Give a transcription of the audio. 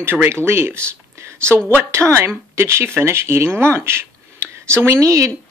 To rake leaves. So what time did she finish eating lunch? So we need